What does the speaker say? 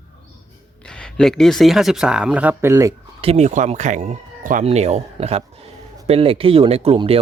เหล็ก DC 53นะครับเป็นเหล็กที่มีความแข็งความเหนียวนะครับ เป็นเหล็กที่อยู่ในกลุ่มเดียว